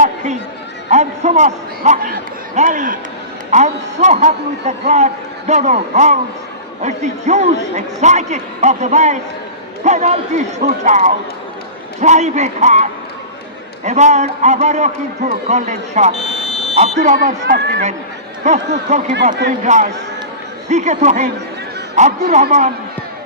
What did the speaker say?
King. I'm so much lucky. Really, I'm so happy with the glad no bounds. It's the huge excited of the match. Penalty shootout. Tiebreaker. এবার আবারও কিন্তু golden shot. Abdur Rahman shot নেবেন, প্রস্তুত goalkeeper Tuhin রাজ, দিকে তুহিন, আব্দুর রহমান।